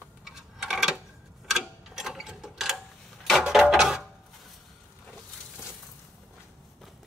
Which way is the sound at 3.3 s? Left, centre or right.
Centre.